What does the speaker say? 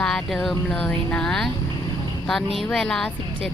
ลาเดิมเลยนะ ตอนนี้เวลา 17